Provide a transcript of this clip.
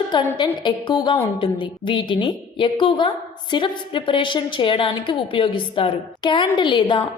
Content ఎక్కువగా ఉంటుంది. వీటిని ఎక్కువగా సిరప్స్ ప్రిపరేషన్ చేయడానికి ఉపయోగిస్తారు. క్యాండ్ లేదా